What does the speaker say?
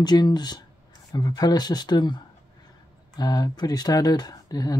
Engines and propeller system, pretty standard, and